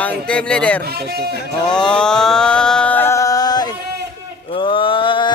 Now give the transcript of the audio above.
Ang team leader. Oy! Oy!